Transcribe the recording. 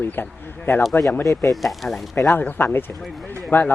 ยกัน แต่เราก็ยังไม่ได้ไปแตะอะไรไปเล่าให้เขาฟังเฉยๆว่าเรา